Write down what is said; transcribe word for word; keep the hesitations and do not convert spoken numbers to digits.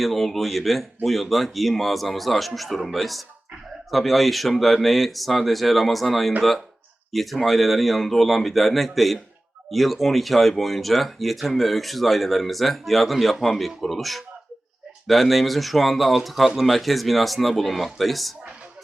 Yıl olduğu gibi bu yılda giyim mağazamızı açmış durumdayız. Tabii Ay Işığım Derneği sadece Ramazan ayında yetim ailelerin yanında olan bir dernek değil. Yıl on iki ay boyunca yetim ve öksüz ailelerimize yardım yapan bir kuruluş. Derneğimizin şu anda altı katlı merkez binasında bulunmaktayız.